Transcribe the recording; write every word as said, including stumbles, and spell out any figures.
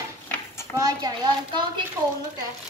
Rồi trời ơi, có cái khuôn nữa kìa.